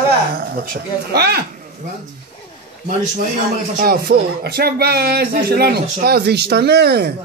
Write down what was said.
בבקשה. מה נשמע? היא אומרת לך עכשיו בזה שלנו. זה ישתנה.